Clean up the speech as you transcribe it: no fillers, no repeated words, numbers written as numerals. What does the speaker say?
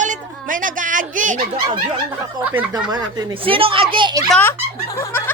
Ulit, may nag-aagi. May nag-aagi. Ang nakaka-open naman, Ate Nick. Sinong agi? Ito?